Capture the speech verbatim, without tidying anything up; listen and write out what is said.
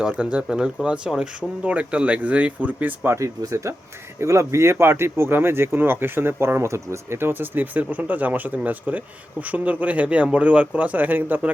Organza panel করা আছে। অনেক সুন্দর একটা luxury four piece party dress এটা। এগুলো বিয়ে পার্টি প্রোগ্রামে যে কোনো অকেশনে পরার মতো ড্রেস। এটা হচ্ছে স্লিভসের পোর্শনটা, জামার সাথে ম্যাচ করে খুব সুন্দর করে heavy embroidery work করা আছে। এখানে কিন্তু আপনারা।